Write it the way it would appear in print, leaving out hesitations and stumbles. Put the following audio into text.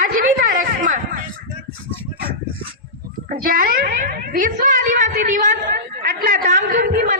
આજની તારીખમાં જ્યારે વિશ્વ આદિવાસી દિવસ આટલા ધામધૂમથી.